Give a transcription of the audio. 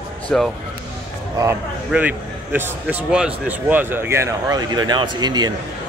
So really, this was again a Harley dealer. Now it's Indian.